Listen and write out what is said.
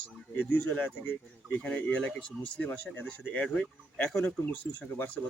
এই দুই জেলা থেকে এখানে এই এলাকায় কিছু মুসলিম আসেন, এদের সাথে অ্যাড হয়ে এখন একটু মুসলিম সংখ্যা বাড়ছে।